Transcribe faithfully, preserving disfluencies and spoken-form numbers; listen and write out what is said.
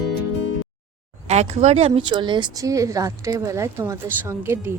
একবারে আমি চলে এসেছি রাত্রেবেলায় তোমাদের সঙ্গে।